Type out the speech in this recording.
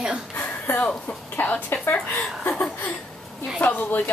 No, cow tipper. You probably got.